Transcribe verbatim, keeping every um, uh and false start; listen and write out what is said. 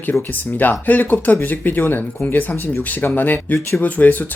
기록했습니다. 헬리콥터 뮤직비디오는 공개 삼십육 시간 만에 유튜브 조회수.